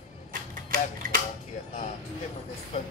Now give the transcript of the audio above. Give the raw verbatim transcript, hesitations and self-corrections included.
Very naughty at that. Him with his front.